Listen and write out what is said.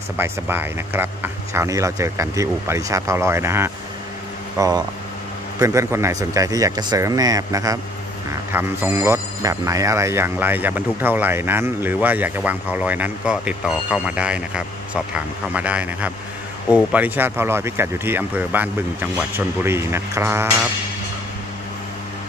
สบายๆนะครับเช้านี้เราเจอกันที่อู่ปริชาติเพลาลอยนะฮะ ก็ เพื่อนๆคนไหนสนใจที่อยากจะเสริมแหนบนะครับ ทำทรงรถแบบไหนอะไรอย่างไรอยากบรรทุกเท่าไหร่นั้น หรือว่าอยากจะวางเพลาลอยนั้นก็ติดต่อเข้ามาได้นะครับ สอบถามเข้ามาได้นะครับ อู่ปริชาติเพลาลอยพิกัดอยู่ที่อำเภอบ้านบึงจังหวัดชลบุรีนะครับ